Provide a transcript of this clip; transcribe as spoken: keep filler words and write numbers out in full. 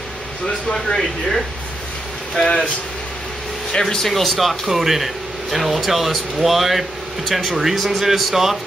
So this book right here has every single stop code in it, and it will tell us why potential reasons it is stopped.